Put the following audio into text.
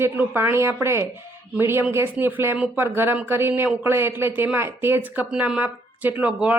જેટલું પાણી આપણે મીડિયમ ગેસની ફ્લેમ ઉપર ગરમ કરીને ઉકળે એટલે તેમાં તે જ કપના માપ જેટલો ગોળ.